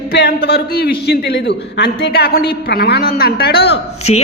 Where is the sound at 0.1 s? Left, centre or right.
Left.